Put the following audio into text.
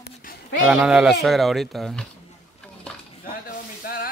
Está ganando a la suegra ahorita.